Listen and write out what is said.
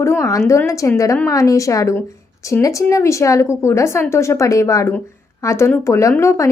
ఆందోళన చెందడం మానేశాడు. చిన్న చిన్న విషయాలకు కూడా సంతోషపడేవాడు. అతను పొలంలో పని.